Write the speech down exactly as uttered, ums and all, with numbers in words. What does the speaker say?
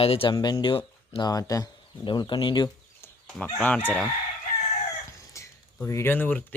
അതായത് ചെമ്പന്റെയോ എന്താ മറ്റേ ഡബിൾ കണ്ണീന്റെയോ മക്കളെ കാണിച്ചു തരാം. അപ്പോൾ വീഡിയോ ഒന്ന് വൃത്തി.